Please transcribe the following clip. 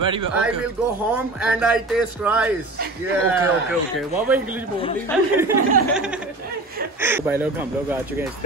Very well. I will go home and I taste rice. Yeah. Okay. Baba English बोल ली। भाई लोग, हम लोग आ चुके हैं इस।